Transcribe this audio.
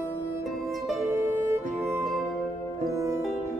(no speech)